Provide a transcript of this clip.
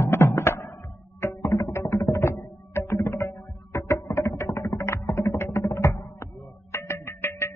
(no speech)